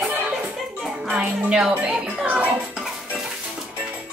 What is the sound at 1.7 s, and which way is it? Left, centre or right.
Speech, right.